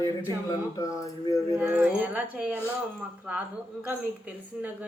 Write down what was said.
ఎడిటింగ్లు అంట ఇవి అవి రావు. ఎలా చేయాలో మాకు రాదు. ఇంకా మీకు తెలిసిన.